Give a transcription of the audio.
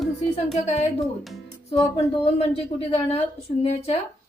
दुसरी संख्या काय आहे? 2. सो आपण 2 म्हणजे कुठे जाणार? शून्याच्या.